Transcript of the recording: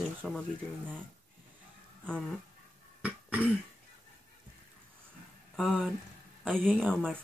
So I'm gonna be doing that. I hang out with my